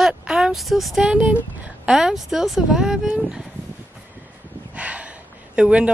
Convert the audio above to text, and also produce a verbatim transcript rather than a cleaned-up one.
But I'm still standing. I'm still surviving. The window.